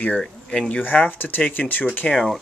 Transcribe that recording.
And you have to take into account.